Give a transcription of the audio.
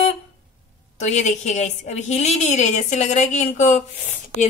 तो ये देखिए गाइस, अभी हिल ही नहीं रहे, जैसे लग रहा है कि इनको ये।